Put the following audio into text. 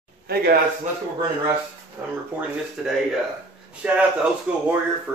Hey guys, let's go with Burning Russ. I'm reporting this today. Shout out to Old School Warrior for